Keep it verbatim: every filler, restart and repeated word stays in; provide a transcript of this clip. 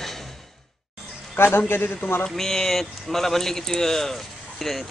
काय धमक्या देते तुम्हाला? मी मला म्हणले की तू.